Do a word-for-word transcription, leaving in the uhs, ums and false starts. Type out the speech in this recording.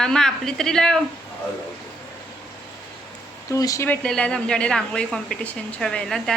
मग आपली तरी लाव. तुळशी भेटलेल्या आहेत आमच्याकडे रांगोळी कॉम्पिटिशनच्या वेळेला त्या.